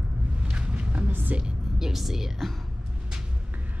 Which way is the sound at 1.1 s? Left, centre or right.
Right.